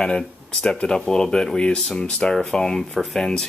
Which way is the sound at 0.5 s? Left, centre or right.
Centre.